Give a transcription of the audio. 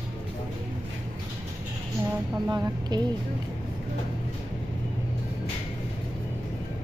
Meron pa mga cake.